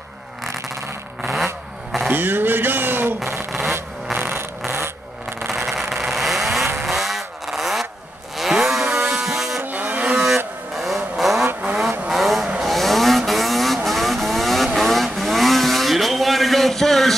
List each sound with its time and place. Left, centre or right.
1.3 s vehicle: centre
2.0 s speech: right
4.2 s a sound: right
5.7 s vehicle: centre
9.2 s a sound: centre
9.6 s vehicle: right
10.2 s vehicle: centre